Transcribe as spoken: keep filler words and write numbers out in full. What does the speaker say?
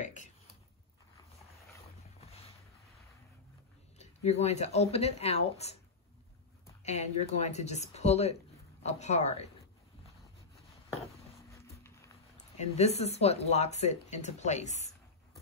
You're going to open it out and you're going to just pull it apart. And this is what locks it into place.